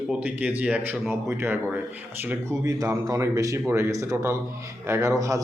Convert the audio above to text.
প্রতি কেজি 190 টাকা করে। আসলে খুবই দামটা অনেক বেশি পড়ে গেছে। টোটাল 11,000।